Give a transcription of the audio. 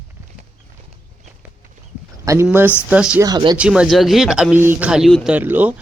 आणि मस्त अशी हव्याची मजा घेत आम्ही खाली उतरलो.